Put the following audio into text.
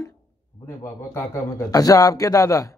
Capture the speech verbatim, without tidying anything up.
अपने पापा काका मैं कहता। अच्छा, आपके दादा।